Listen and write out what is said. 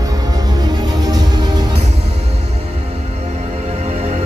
(no speech)